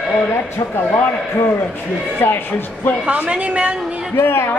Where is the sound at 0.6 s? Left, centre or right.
Left.